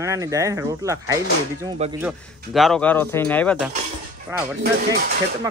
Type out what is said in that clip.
ચણાની દાળ રોટલા ખાઈ લઈએ, બીજું હું. બાકી જો ગારો ગારો થઈને આવ્યા હતા, પણ આ વરસાદ ક્યાંક ખેતરમાં.